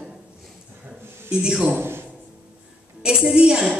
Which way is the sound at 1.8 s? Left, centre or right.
Right.